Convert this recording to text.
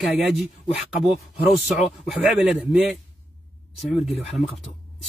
Hagaaji, wax qabo, hore u soco, wax waxay bay leedahay. Mee Ismaaciil Cumar Geelle wax lama qabto.